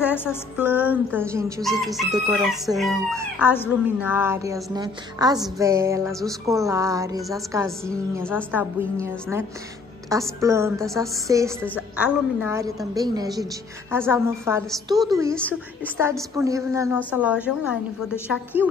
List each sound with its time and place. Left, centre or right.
0.1 s music: centre
0.6 s speech: centre
4.1 s music: centre
11.6 s music: centre
16.2 s speech: centre
18.3 s music: centre